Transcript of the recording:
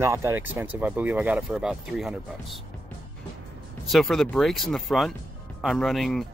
Not that expensive. I believe I got it for about 300 bucks. So for the brakes in the front, I'm running